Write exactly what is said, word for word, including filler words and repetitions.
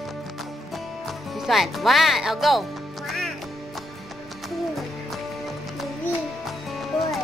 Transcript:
This one. One. Oh, go. One, two, three, four.